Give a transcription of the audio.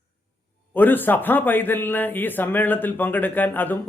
ഒരു സഭാ പൈതലിന് ഈ സമ്മേളനത്തിൽ പങ്കെടുക്കാൻ, അതും